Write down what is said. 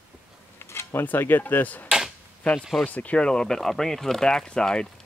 Once I get this fence post secured a little bit, I'll bring it to the back side.